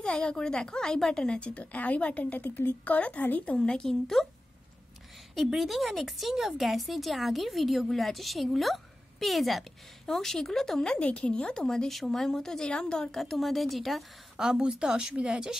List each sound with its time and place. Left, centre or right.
0.0 s speech: centre
1.3 s a woman's voice: left
3.5 s speech: centre
5.5 s speech: centre
14.3 s a woman's voice: centre